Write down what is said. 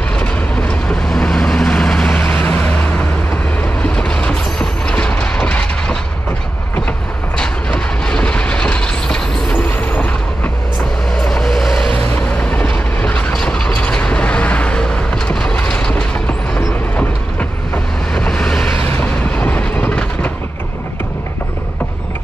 (no speech)